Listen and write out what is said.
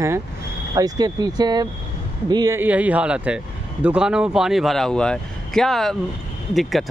हैं और इसके पीछे भी यही हालत है, दुकानों में पानी भरा हुआ है। क्या दिक्कत?